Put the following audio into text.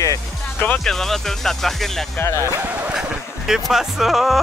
¿Cómo que nos vamos a hacer un tatuaje en la cara? ¿Qué pasó?